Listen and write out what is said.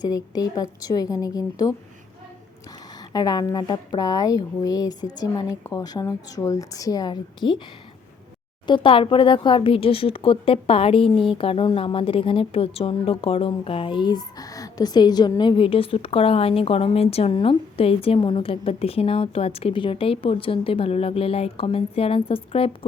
দেখতেই পাচ্ছ এখানে কিন্তু রান্নাটা প্রায় হয়ে এসেছে, মানে কষানো চলছে আর কি। তো তারপরে দেখো আর ভিডিও শ্যুট করতে পারিনি, কারণ আমাদের এখানে প্রচণ্ড গরম গাইজ, তো সেই জন্যই ভিডিও শ্যুট করা হয়নি গরমের জন্য। তো এই যে মনুকে একবার দেখে নাও। তো আজকের ভিডিওটা এই পর্যন্তই, ভালো লাগলে like, comment, share and subscribe.